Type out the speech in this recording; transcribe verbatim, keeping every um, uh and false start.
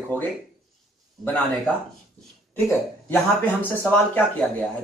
देखोगे बनाने का, ठीक है। यहां पे हमसे सवाल क्या किया गया है?